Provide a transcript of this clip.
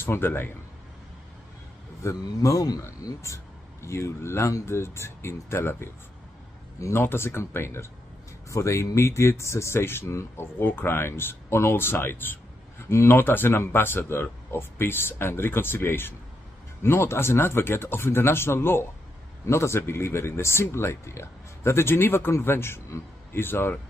Von der Leyen, the moment you landed in Tel Aviv, not as a campaigner for the immediate cessation of war crimes on all sides, not as an ambassador of peace and reconciliation, not as an advocate of international law, not as a believer in the simple idea that the Geneva Convention is our